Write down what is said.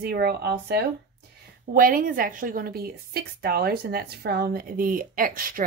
$0 also. Wedding is actually going to be $6, and that's from the extra.